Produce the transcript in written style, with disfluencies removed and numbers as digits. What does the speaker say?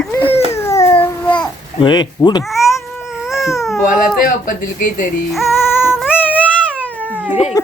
ए उठ. बोलायचंय बाप्पा तिला काहीतरी. गिरे.